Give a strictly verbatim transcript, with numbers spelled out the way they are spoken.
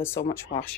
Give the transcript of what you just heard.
There's so much wash.